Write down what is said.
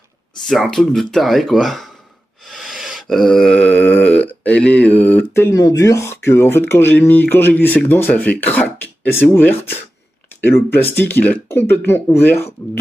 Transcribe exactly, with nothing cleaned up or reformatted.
C'est un truc de taré, quoi. Euh, elle est euh, tellement dure que en fait quand j'ai mis, quand j'ai glissé dedans, ça a fait crac et c'est ouverte. Et le plastique, il a complètement ouvert.